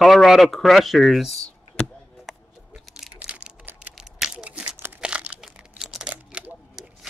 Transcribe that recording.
Colorado Crushers.